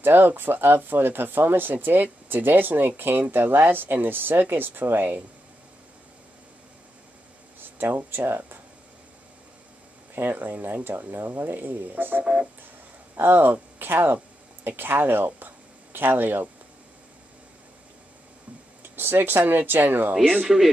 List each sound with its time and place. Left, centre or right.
0.0 s speech: right
7.6 s speech: right
10.3 s speech: right
13.1 s a sound: right
14.8 s speech: right
18.8 s speech: right